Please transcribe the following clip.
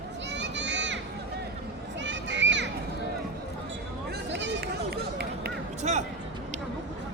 유차.